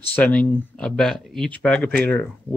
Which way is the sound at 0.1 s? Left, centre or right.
Centre.